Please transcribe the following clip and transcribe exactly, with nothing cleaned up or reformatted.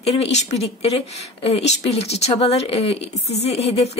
Ve işbirlikleri, işbirlikçi çabalar sizi hedefleri.